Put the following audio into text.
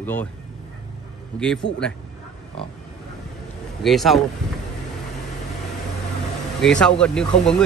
Rồi. Ghế phụ này. Đó. Ghế sau. Ghế sau gần như không có người.